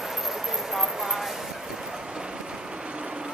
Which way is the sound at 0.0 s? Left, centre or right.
Centre.